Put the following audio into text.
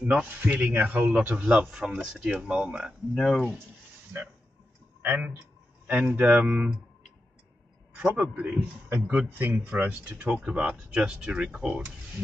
Not feeling a whole lot of love from the city of Malmö. No. And probably a good thing for us to talk about, just to record.